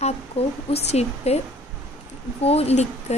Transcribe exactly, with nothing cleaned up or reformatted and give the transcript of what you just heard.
आपको उस शीट पे वो लिख कर।